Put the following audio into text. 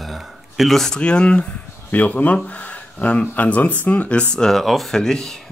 Illustrieren, wie auch immer. Ansonsten ist auffällig,